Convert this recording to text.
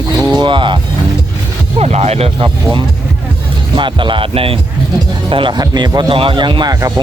ครัว ก็หลายเลยครับผม มาตลาดใน ตลาดนี้บ่ต้องเอาหยังมากครับผม